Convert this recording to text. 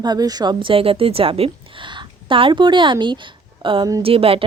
ভাবে সব জায়গাতে যাবে। তারপরে আমি যে ব্যাটার।